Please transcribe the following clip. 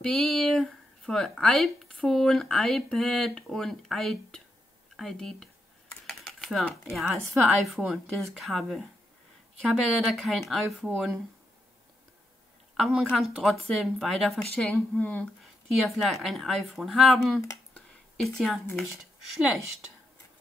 B für iPhone, iPad und ID. Ja, ist für iPhone, dieses Kabel. Ich habe ja leider kein iPhone. Aber man kann es trotzdem weiter verschenken, die ja vielleicht ein iPhone haben. Ist ja nicht schlecht.